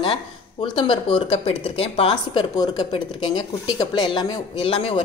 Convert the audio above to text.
உளுத்தம்பருப்பு ஒரு கப் எடுத்திருக்கேன், பாசிப்பருப்பு ஒரு கப் எடுத்திருக்கேங்க. குட்டி கப்பில் எல்லாமே.